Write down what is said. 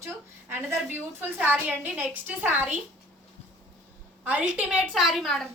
Another beautiful sari అండి. Next sari ultimate sari madam.